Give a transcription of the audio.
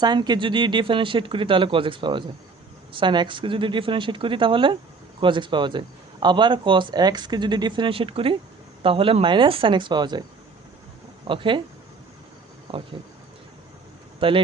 সাইনকে যদি ডিফারেন্সিয়েট করি তাহলে কজ এক্স পাওয়া যায়, সাইন এক্সকে যদি ডিফারেন্সিয়েট করি তাহলে কজ এক্স পাওয়া যায়, আবার কস এক্সকে যদি ডিফারেন্সিয়েট করি তাহলে minus sine x পাওয়া যায়। ওকে, তাহলে।